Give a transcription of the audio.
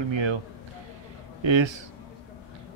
El miedo es